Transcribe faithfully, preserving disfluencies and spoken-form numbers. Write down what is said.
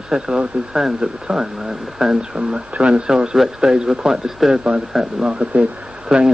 Upset a lot of his fans at the time. Uh, the fans from uh, Tyrannosaurus Rex days were quite disturbed by the fact that Mark appeared playing.